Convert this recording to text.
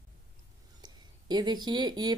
ये देखिए, ये